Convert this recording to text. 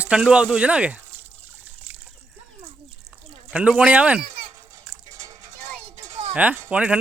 ઠંડુ આવતું છે ને કે ઠંડુ પાણી આવે ને? હે, પાણી ઠંડુ.